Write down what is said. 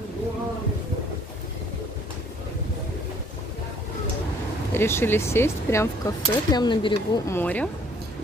Решили сесть прямо в кафе, прямо на берегу моря.